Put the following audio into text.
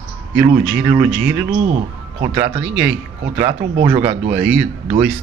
Iludindo, iludindo e não contrata ninguém. Contrata um bom jogador aí, 2,